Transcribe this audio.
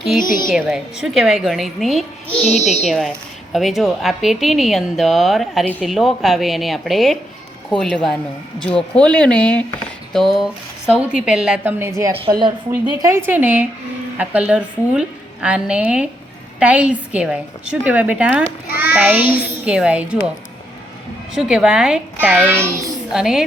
Kit કહેવાય. શું કહેવાય? ગણિતની કીટ કહેવાય. હવે જો આ પેટીની અંદર આ રીતે લોક આવે, એને આપણે ખોલવાનું. જુઓ, ખોલ્યું ને તો સૌથી પહેલાં તમને જે આ કલરફુલ દેખાય છે ને, આ કલરફુલ, આને ટાઇલ્સ કહેવાય. શું કહેવાય બેટા? ટાઇલ્સ કહેવાય. જુઓ, શું કહેવાય? ટાઇલ્સ. અને